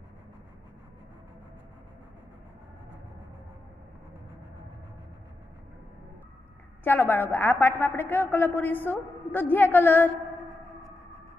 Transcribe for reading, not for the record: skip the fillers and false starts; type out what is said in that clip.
ચાલો બાળકો, આ પાઠમાં આપણે કયો કલર પૂરીશું? દુધિયા કલર.